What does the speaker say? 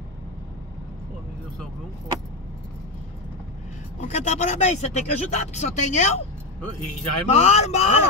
Pô, meu Deus, só um copo. Vamos cantar parabéns, você tem que ajudar, porque só tem eu. E já é Bora, bora.